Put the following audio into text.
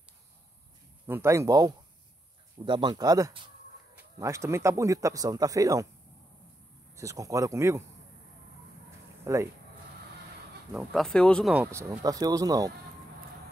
Não tá igual o da bancada, mas também tá bonito, tá, pessoal? Não tá feio não. Vocês concordam comigo? Olha aí. Não tá feioso não, pessoal. Não tá feioso não.